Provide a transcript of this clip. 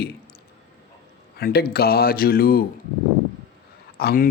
అంటే గాజులు.